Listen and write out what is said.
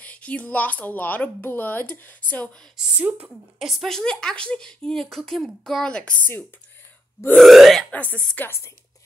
He lost a lot of blood. So soup, especially, actually, you need to cook him garlic soup. Blech, that's disgusting.